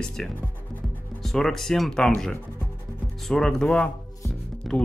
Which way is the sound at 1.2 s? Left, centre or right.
Centre.